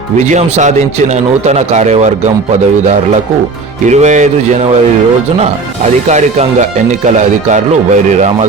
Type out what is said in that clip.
విజయం సాధించిన నూతన కార్యవర్గం పదవీదారులకు 25 జనవరి రోజున అధికారికంగా ఎన్నికల అధికారులు బైరి.